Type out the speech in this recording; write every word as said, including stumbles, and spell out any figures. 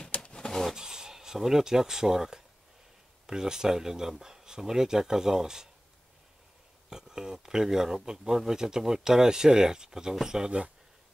Вот. Самолет Як сорок предоставили нам. В самолете оказалось, к примеру, может быть, это будет вторая серия, потому что она